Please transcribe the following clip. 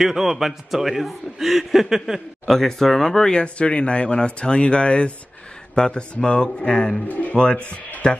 Gave them a bunch of toys. Okay, so remember yesterday night when I was telling you guys about the smoke and, well, it's definitely